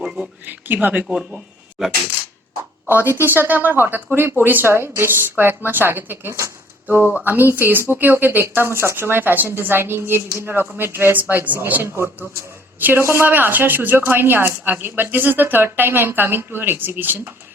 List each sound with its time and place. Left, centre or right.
0.4 s speech: right
1.0 s speech: centre
3.2 s speech: right
7.3 s speech: right